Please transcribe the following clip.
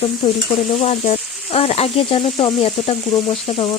তৈরি করে নেবো। আর আগে জানো তো আমি এতটা গুঁড়ো মশলা ব্যবহার।